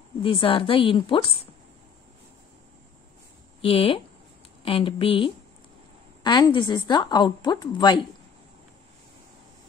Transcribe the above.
These are the inputs A and B, and this is the output Y.